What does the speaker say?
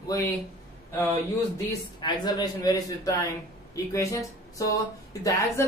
We use these acceleration varies with time equations. So if the